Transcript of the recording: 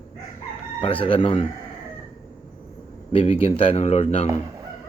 Para sa ganun, bibigyan tayo ng Lord ng